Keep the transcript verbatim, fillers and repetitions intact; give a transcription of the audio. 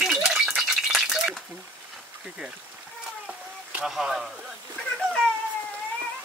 Haha.